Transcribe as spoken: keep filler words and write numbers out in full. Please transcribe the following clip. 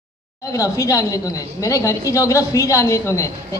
Geography जान ली तूने, मेरे घर की ज्योग्राफी जान ली तूने।